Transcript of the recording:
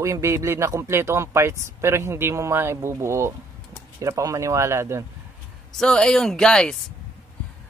Yung Beyblade na kumpleto ang parts pero hindi mo maibubuo. Hirap ako maniwala dun. So, ayun guys.